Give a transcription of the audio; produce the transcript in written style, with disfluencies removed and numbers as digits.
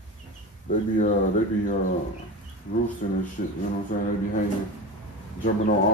They be roosting and shit, you know what I'm saying? They be hanging, jumping on.